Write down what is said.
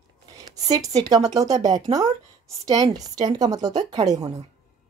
Seat, seat का मतलब होता है बैठना और स्टैंड, स्टैंड का मतलब होता है खड़े होना।